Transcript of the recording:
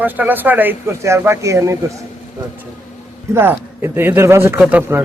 5টা না 6টা ঈদ করছি, আর বাকি এখানে করছি। আচ্ছা, এদের বাজেট কত আপনার?